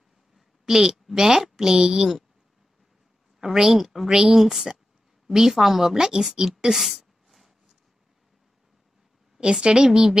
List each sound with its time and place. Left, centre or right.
0.7 s a woman's voice: centre
3.3 s a woman's voice: centre
6.3 s a sound: centre
9.4 s a woman's voice: right